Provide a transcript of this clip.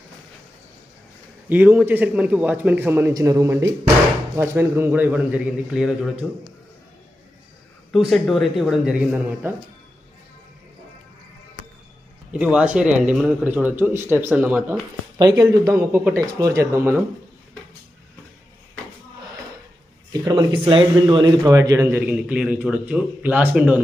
ఈ రూమ్ వచ్చేసరికి మనకి వాచ్మెన్కి సంబంధించిన రూమ్ అండి. వాచ్మెన్ రూమ్ కూడా ఇవ్వడం జరిగింది, క్లియర్గా చూడొచ్చు. 2 సెట్ డోర్ అయితే ఇవ్వడం జరిగిందనమాట. ఇది వాష్ ఏరియా అండి. మనం ఇక్కడ చూడొచ్చు స్టెప్స్ అన్నమాట. పైకి వెళ్ళి చూద్దాం, ఒక్కొక్కటి ఎక్స్ప్లోర్ చేద్దాం మనం. ఇక్కడ మనకి స్లైడ్ విండో అనేది ప్రొవైడ్ చేయడం జరిగింది, క్లియర్గా చూడొచ్చు, గ్లాస్ విండో.